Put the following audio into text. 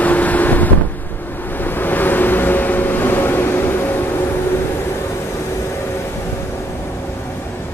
(no speech)